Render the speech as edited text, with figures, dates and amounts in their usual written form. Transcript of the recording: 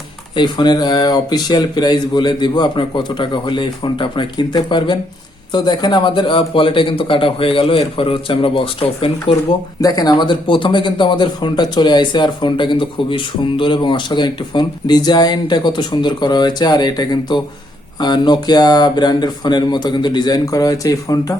এই ফোনের official price বলে দিব, আপনার কত টাকা হলে এই ফোনটা আপনারা কিনতে পারবেন। তো দেখেন আমাদের পলিটা কিন্তু কাটা হয়ে গেল। এরপরে হচ্ছে আমরা বক্সটা ওপেন করব। দেখেন আমাদের প্রথমে কিন্তু আমাদের ফোনটা চলে আসে, আর ফোনটা কিন্তু খুবই সুন্দর এবং অসাধারণ একটি ফোন। ডিজাইনটা কত সুন্দর করা হয়েছে, আর এটা কিন্তু নোকিয়া ব্র্যান্ডের ফোনের মতো কিন্তু ডিজাইন করা হয়েছে এই ফোনটা।